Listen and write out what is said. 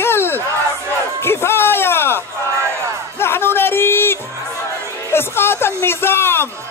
كفاية. نحن نريد إسقاط النظام.